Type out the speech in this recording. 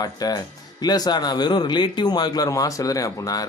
Water. இல்லை sir, நான் வெறும் relative molecular mass எழுதுறேன் அப்படின்னா.